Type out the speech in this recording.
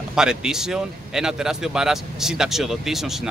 παραιτήσεων, ένα τεράστιο μπαράζ συνταξιοδοτήσεων.